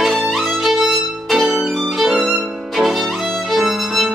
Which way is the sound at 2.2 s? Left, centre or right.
Centre.